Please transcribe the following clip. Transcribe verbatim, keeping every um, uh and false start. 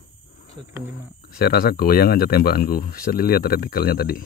Saya rasa goyang aja tembakanku. Bisa dilihat retikelnya tadi.